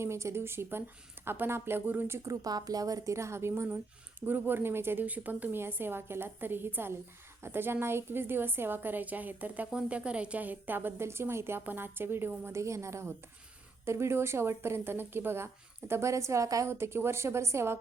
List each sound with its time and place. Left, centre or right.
0.0 s speech: right
2.1 s a woman's voice: right